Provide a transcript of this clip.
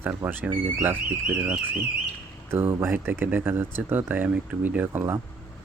তার পাশে ওই যে গ্লাস ফিট করে রাখছি, তো বাহির থেকে দেখা যাচ্ছে, তো তাই আমি একটু ভিডিও করলাম।